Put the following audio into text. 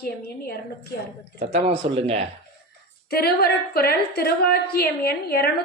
எண் 260. சத்தமாக சொல்லுங்க. திருவருட்குறள் திருவாக்கியம் எண்.